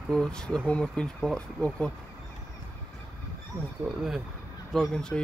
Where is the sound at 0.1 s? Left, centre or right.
Centre.